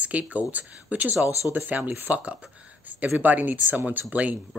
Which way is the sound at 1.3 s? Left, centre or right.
Left.